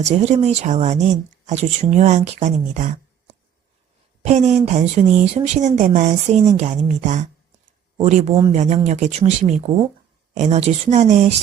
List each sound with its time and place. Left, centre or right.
0.0 s speech: right